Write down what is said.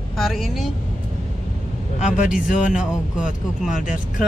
Hari ini. Aber die Sonne, oh Gott, guck mal, der.